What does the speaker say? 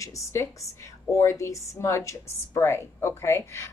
Sticks or the Smudge Spray, okay?